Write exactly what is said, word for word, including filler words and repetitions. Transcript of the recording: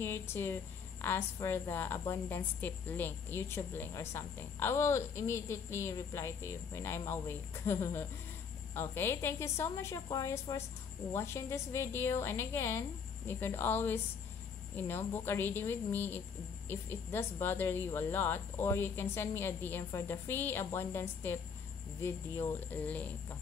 Here to ask for the abundance tip link, YouTube link or something. I will immediately reply to you when I'm awake. Okay, thank you so much, Aquarius, for watching this video. And again, you could always, you know, book a reading with me if, if it does bother you a lot, or you can send me a D M for the free abundance tip video link.